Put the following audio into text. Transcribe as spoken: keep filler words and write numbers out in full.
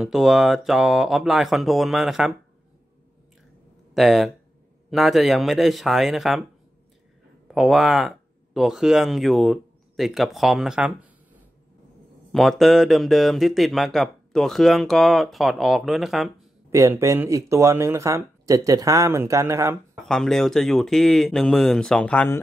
ตัวจอ offline control มานะครับ แต่น่าจะยังไม่ได้ใช้นะครับ เพราะว่าตัวเครื่องอยู่ติดกับคอมนะครับ มอเตอร์เดิมๆที่ติดมากับตัวเครื่องก็ถอดออกด้วยนะครับ เปลี่ยนเป็นอีกตัวหนึ่งนะครับ เจ็ดเจ็ดห้า เหมือนกันนะครับ ความเร็วจะอยู่ที่ หมื่นสองพัน